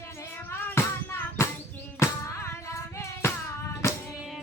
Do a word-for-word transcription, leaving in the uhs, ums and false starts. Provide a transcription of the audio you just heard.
રે વાલાના પંખી ડાળવે આવે.